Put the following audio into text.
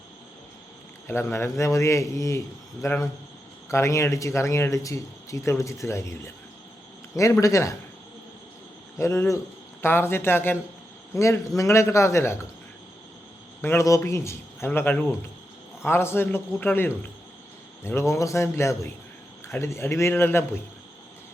അല്ല, നരേന്ദ്രമോദിയെ ഈ എന്താണ് കറങ്ങി അടിച്ച് കറങ്ങി അടിച്ച് ചീത്ത വിളിച്ചിട്ട് കാര്യമില്ല. അങ്ങനെ മിടുക്കനാ. അവരൊരു ടാർഗറ്റാക്കാൻ അങ്ങനെ നിങ്ങളെയൊക്കെ ടാർഗറ്റാക്കും, നിങ്ങളെ തോപ്പിക്കുകയും ചെയ്യും. അതിനുള്ള കഴിവുണ്ട്. RSSന്റെ കൂട്ടാളികളുണ്ട്. നിങ്ങൾ കോൺഗ്രസ് ഇല്ലാതെ പോയി, അടിവേരുകളെല്ലാം പോയി.